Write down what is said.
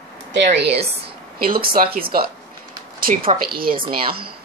There he is. He looks like he's got two proper ears now.